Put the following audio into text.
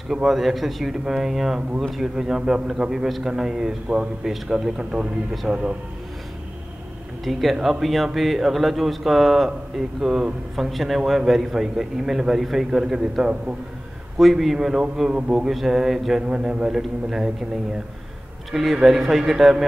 उसके बाद Excel sheet में या गूगल शीट में जहाँ पे आपने कॉपी पेस्ट करना है, ये इसको आगे पेस्ट कर ले कंट्रोल we के साथ आप, ठीक है। अब यहाँ पे अगला जो इसका एक फंक्शन है वो है वेरीफाई का। ईमेल वेरीफाई करके देता है आपको, कोई भी ईमेल हो कि वो बोगस है, जेन्युइन है, वैलिड ईमेल है कि नहीं है। उसके लिए वेरीफाई के टैब में।